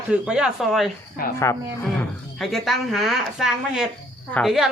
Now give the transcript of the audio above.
ถือปยาซอย ครับ ให้เจตังหาสร้างมาเฮ็ด ครับ เจยา